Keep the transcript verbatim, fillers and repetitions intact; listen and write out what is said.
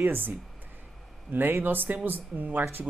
Né? E nós temos no artigo